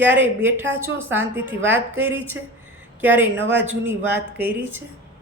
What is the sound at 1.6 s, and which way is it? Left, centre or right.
Speech, right.